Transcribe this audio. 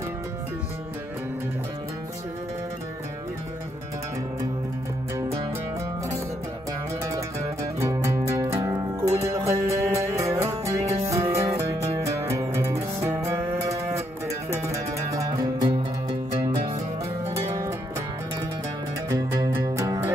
Kul lxir.